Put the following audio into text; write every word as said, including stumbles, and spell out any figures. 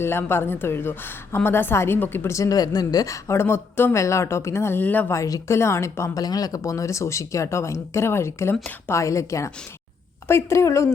എല്ലാം പറഞ്ഞ് തൊഴുതു. അമ്മ ദാ സാരിയും പൊക്കി പിടിച്ചുകൊണ്ട് വരുന്നുണ്ട്. അവിടെ മൊത്തം വെള്ളം കേട്ടോ. പിന്നെ നല്ല വഴുക്കലാണ്. ഇപ്പോൾ അമ്പലങ്ങളിലൊക്കെ പോകുന്നവർ സൂക്ഷിക്കുക കേട്ടോ. ഭയങ്കര വഴുക്കലും പായലൊക്കെയാണ്. അപ്പോൾ ഇത്രയേ ഉള്ളൂ.